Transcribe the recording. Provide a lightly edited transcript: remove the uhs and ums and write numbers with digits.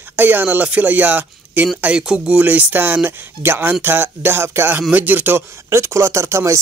Ayaana la filayaa in ay ku guulaystaan gacanta dahabka ah. Ma jirto cid kula tartamaysa.